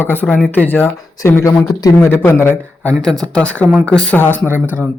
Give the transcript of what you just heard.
बकासूर आणि तेजा सेमी क्रमांक 3मध्ये पळणार आहेत आणि त्यांचा तास क्रमांक 6 असणार आहे मित्रांनो.